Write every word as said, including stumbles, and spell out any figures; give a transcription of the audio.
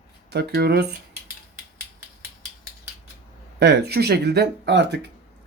Takıyoruz. Evet, şu şekilde artık.